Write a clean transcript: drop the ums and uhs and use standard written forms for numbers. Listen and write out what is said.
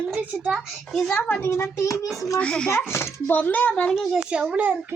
எந்திரிச்சிட்டா. இதுதான் பார்த்தீங்கன்னா டிவி சும்மா வச்சுட்டேன். பொம்மையை பாருங்க கைஸ், எவ்வளோ இருக்கு.